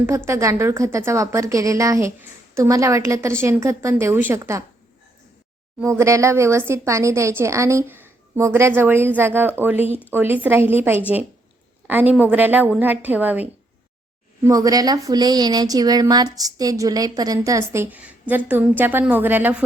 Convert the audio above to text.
फक्त गांडूळ खताचा वापर केलेला आहे. तुम्हाला वाटलं तर शेणखत पण देऊ शकता. मोगऱ्याला व्यवस्थित पाणी द्यायचे आणि मोगऱ्याजवळील जागा ओलीच राहिली पाहिजे आणि मोगऱ्याला उन्हात ठेवावे. मोगऱ्याला फुले येण्याची वेळ मार्च ते जुलैपर्यंत असते. जर तुमच्या पण मोगऱ्याला.